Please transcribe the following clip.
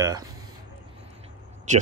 Just